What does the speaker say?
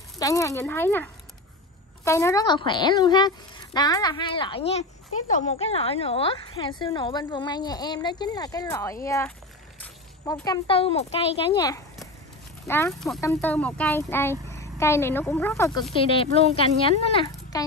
Cả nhà nhìn thấy nè, cây nó rất là khỏe luôn ha. Đó là hai loại nha. Tiếp tục một cái loại nữa, hàng siêu nụ bên vườn mai nhà em, đó chính là cái loại 140 một cây cả nhà. Đó, 140 một cây. Đây, cây này nó cũng rất là cực kỳ đẹp luôn, cành nhánh đó nè. Cây.